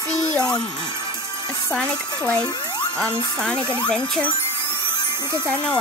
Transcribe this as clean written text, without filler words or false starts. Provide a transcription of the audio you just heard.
See Sonic play Sonic Adventure, because I know.